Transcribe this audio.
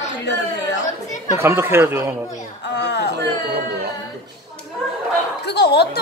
돌려도 돼요? 그럼 감독해야죠. 나도. 아, 그거 워터.